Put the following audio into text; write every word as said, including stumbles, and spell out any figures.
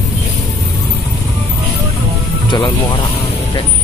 Jalan Muara Angke.